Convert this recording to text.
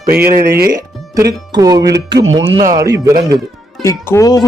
பெயரிலேயே திருக்கோவிலுக்கு முன்னாடி விளங்குது.